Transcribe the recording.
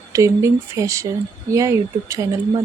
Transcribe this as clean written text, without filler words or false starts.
Trending fashion या YouTube चॅनलमध्ये.